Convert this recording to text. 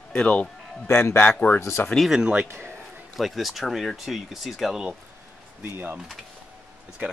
It'll bend backwards and stuff. And even like this Terminator 2, you can see it's got a little, it's got a